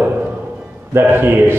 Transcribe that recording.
That he is.